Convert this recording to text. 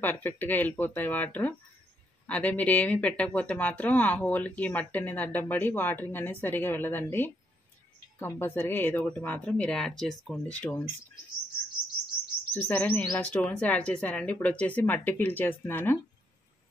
పర్ఫెక్ట్గా వెళ్ళిపోతాయి వాటర్. అదే మీరు ఏమీ పెట్టకపోతే మాత్రం ఆ హోల్కి మట్టి అనేది అడ్డం పడి వాటరింగ్ అనేది సరిగా వెళ్ళదండి. కంపల్సరీగా ఏదో ఒకటి మాత్రం మీరు యాడ్ చేసుకోండి స్టోన్స్. చూసారా, నేను ఇలా స్టోన్స్ యాడ్ చేశానండి. ఇప్పుడు వచ్చేసి మట్టి ఫిల్ చేస్తున్నాను.